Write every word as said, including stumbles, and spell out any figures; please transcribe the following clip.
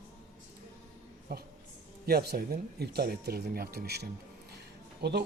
Bak, yapsaydın iptal ettirirdim yaptığın işlemi. O da.